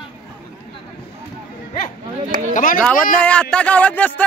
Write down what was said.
गावात नाही आता, गावात नसतं.